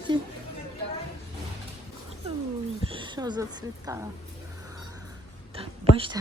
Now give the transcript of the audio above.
Що за цвіта? Так, бачите,